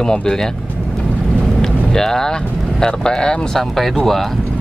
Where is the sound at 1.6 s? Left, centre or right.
Centre.